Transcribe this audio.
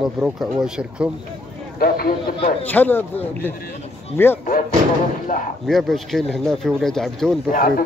مبروك عواشركم. شحال 100 باش كاين هنا في ولاد عبدون بخريبكة.